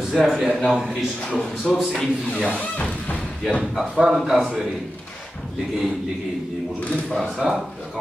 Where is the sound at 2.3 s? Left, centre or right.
Left.